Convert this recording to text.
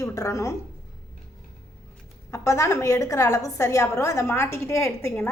விட்டுறணும். அப்போ தான் நம்ம எடுக்கிற அளவு சரியாக வரும். அதை மாட்டிக்கிட்டே எடுத்திங்கன்னா.